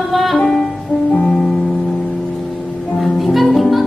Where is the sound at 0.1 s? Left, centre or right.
Centre.